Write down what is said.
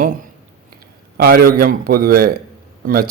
ആരോഗ്യം പൊതുവെ.